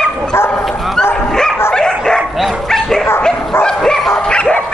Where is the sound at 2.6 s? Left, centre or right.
Centre.